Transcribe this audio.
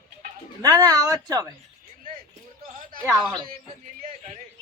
ના ના, આવે જ છે હવે. એ આવો હળો.